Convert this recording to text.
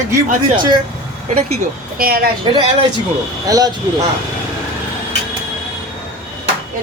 Gift দিচ্ছে। এটা কি গো? এটা এলাচি গুঁড়ো। এলাচ গুঁড়ো। হ্যাঁ।